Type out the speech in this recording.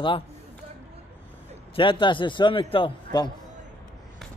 Tha? Qeta se somi këto, po.